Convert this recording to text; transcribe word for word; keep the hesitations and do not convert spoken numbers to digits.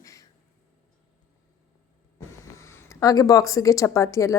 ಹಾಗೆ ಬಾಕ್ಸಿಗೆ ಚಪಾತಿ ಎಲ್ಲ.